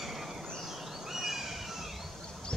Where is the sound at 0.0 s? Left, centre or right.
Centre.